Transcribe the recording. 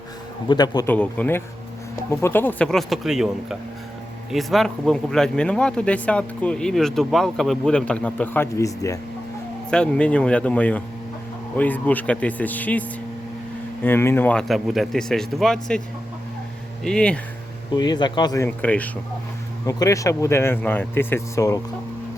Буде потолок у них. Бо потолок — це просто клейонка. І зверху будемо купляти мінвату десятку і між балками будемо так напихати везде. Це мінімум, я думаю, ОСБушка тисяч 6, мінвата буде тисяч 20 і заказуємо кришу. Ну, криша буде, не знаю, тисяч 40.